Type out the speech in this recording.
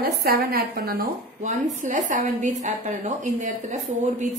7 add பண்ணணும். ஒன்ஸ்ல 7 beads add பண்ணணும். இந்த இடத்துல 4 பீட்ஸ்.